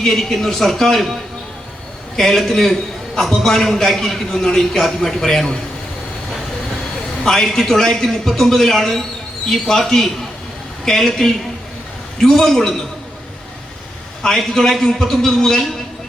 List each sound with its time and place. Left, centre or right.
0.1 s a man's voice: centre
2.1 s a man's voice: centre
7.3 s a man's voice: centre
12.4 s a man's voice: centre
14.3 s a man's voice: centre